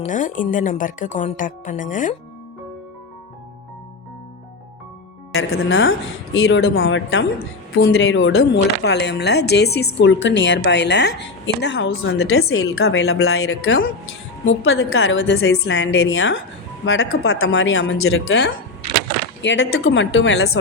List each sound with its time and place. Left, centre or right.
0.0 s speech: left
5.3 s speech: left
12.5 s speech: left
13.1 s a woman's voice: left